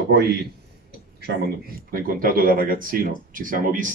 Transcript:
Poi, diciamo, l'ho incontrato da ragazzino, ci siamo visti.